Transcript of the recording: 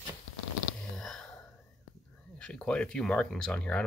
Yeah. Actually, quite a few markings on here. I